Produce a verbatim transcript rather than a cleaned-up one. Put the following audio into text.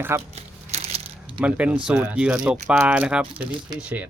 ครับ มันเป็นสูตรเหยื่อตกปลานะครับ ชนิดพิเศษ